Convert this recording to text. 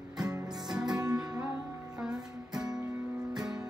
Somehow I.